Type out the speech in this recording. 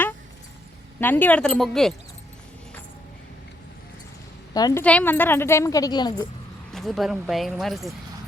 நந்தி வடத்தில் மொக்கு. 2 டைம் வந்தால் 2 டைமும் கிடைக்கல எனக்கு. இது பாருங்க, பயங்கரமாக இருக்குது.